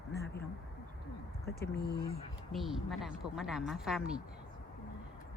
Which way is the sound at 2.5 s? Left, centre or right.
Centre.